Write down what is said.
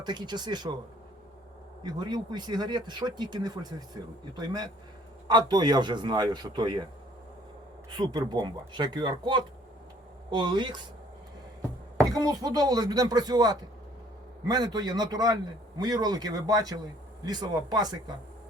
Такі часи, що і горілку, і сигарети, що тільки не фальсифіцирують. І той мед. А то я вже знаю, що то є супербомба. Ще QR-код, OLX. І кому сподобалось, будемо працювати. У мене то є натуральне. Мої ролики ви бачили, лісова пасика.